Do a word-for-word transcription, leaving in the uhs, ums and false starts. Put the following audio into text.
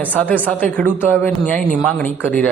સાથે સાથે ખેડૂતો હવે ન્યાયની માંગણી કરી રહ્યા.